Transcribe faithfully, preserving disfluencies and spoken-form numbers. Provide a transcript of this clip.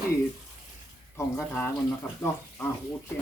ที่ ท่องคาถาก่อนนะครับเนาะอ่าโอเค